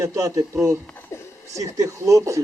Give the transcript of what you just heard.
Пам'ятати про всіх тих хлопців.